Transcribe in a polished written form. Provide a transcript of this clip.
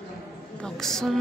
Baksana.